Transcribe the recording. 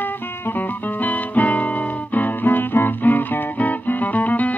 (no speech)